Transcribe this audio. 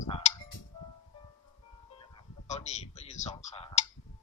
ขา นะครับถ้าเขาหนีบก็ยืนสองขา